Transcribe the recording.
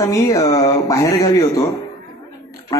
मी बाहेरगावी होतो.